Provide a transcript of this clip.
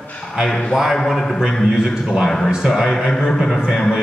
Why I wanted to bring music to the library. So I grew up in a family.